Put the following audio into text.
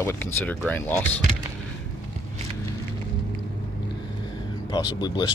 I would consider grain loss. Possibly blister.